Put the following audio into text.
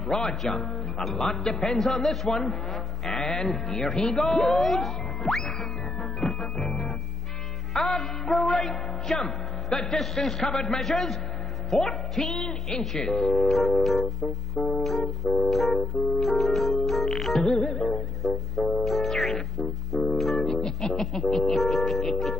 Broad jump. A lot depends on this one. And here he goes. A great jump. The distance covered measures 14 inches.